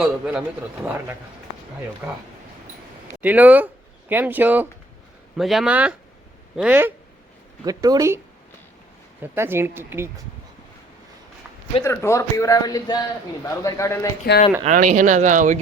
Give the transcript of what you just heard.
તો પેલા મિત્રો તમાર નાખા ગાયો ઘા. ટીલુ, કેમ છો? મજામાં? હે ગટોડી છતાં ઝીણકીકડી. મિત્રો, ઢોર પીવરાવી લીધા, એની બારોબાર કાઢી નાખ્યા અને આણી હેના.